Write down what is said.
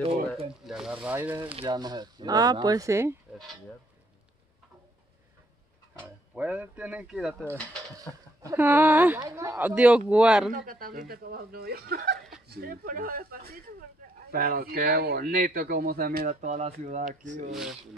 Le agarra aire, ya no se pierde. Ah, pues sí. Es cierto. Después tienen que ir a te... Ah, Dios guarde. Sí. Pero qué bonito como se mira toda la ciudad aquí. Sí.